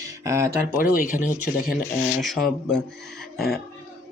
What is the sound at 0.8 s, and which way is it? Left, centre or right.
Speech, left.